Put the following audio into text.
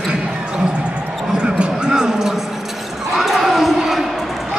Another one. Another one.